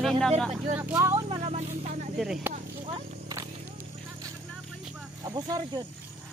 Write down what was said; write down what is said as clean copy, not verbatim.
Na nga. Kwaon malaman unta na Dire. Abusar jud.